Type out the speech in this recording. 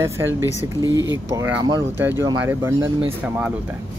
FL basically एक programmer होता है जो हमारे बर्नर में इस्तेमाल होता है।